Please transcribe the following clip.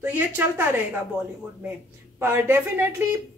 तो ये चलता रहेगा बॉलीवुड में। पर डेफिनेटली।